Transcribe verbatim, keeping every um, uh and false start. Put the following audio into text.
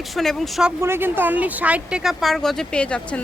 এবং সবগুলো কিন্তু অনলি ষাট টাকা পার গজে পেয়ে যাচ্ছেন।